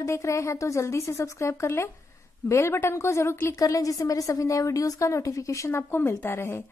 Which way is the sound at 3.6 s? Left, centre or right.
Left.